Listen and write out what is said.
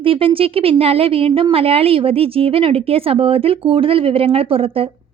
വിപഞ്ചികയ്ക്ക് പിന്നാലെ വീണ്ടും മലയാളി യുവതി ജീവനൊടുക്കിയ സംഭവത്തിൽ കൂടുതൽ വിവരങ്ങൾ പുറത്ത്.